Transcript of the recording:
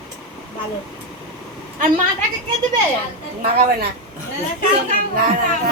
ভালো। আর মাটাকে কে দিবে? মাখাবে না। না না।